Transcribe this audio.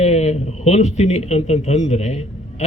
ಹೋಲಿಸ್ತೀನಿ ಅಂತಂತಂದರೆ.